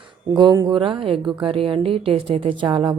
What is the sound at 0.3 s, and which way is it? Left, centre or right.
Speech, centre.